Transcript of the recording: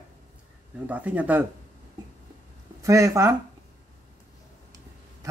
Thượng tọa Thích Nhật Từ phê phán.